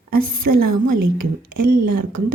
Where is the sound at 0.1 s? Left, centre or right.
Right.